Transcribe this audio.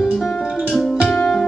(no speech)